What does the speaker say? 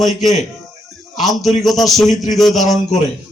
সবাইকে আন্তরিকতার সহিত হৃদয় ধারণ করে।